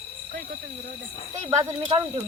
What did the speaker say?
काही कोथिंबीर राहू द्या. ते बाजूला मी काढून ठेवली.